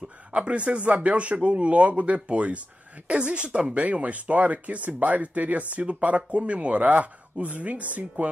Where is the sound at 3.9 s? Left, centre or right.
Right.